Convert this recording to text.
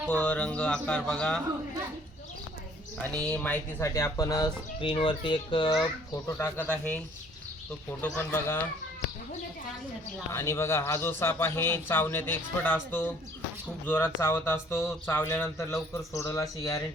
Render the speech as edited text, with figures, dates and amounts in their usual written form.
रंग, आकार बघा. आणि माहितीसाठी आपण स्क्रीनवरती एक फोटो टाकत आहे, तो फोटो पण बघा. आणि बघा, हा जो साप आहे चावण्यात एक्सपर्ट असतो, खूप जोरात चावत असतो. चावल्यानंतर लवकर सोडल अशी गॅरंटी.